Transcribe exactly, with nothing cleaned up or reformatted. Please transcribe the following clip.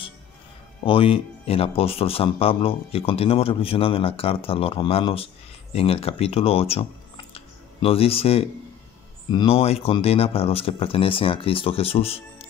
Hoy el apóstol San Pablo, que continuamos reflexionando en la carta a los Romanos en el capítulo ocho, nos dice: no hay condena para los que pertenecen a Cristo Jesús.